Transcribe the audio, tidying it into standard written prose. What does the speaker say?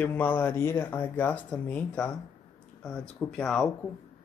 Uma lareira a gás também, tá? Ah, desculpe, a álcool.